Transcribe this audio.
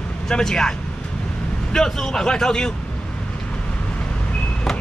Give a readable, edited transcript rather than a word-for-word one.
啥物食的？6只500块透抽。